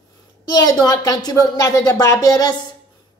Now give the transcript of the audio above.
They don't contribute nothing to Barbados.